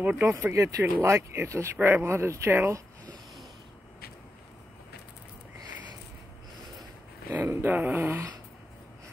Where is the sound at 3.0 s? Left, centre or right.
Right.